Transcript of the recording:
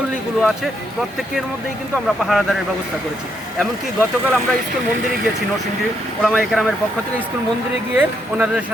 পল্লীগুলো আছে প্রত্যেকের মধ্যেই কিন্তু আমরা পাহারাদারের ব্যবস্থা করেছি। এমনকি গতকাল আমরা স্কুল মন্দিরে গিয়েছি, নরসিংদী ওলামা একরামের পক্ষ থেকে স্কুল মন্দিরে গিয়ে ওনাদের।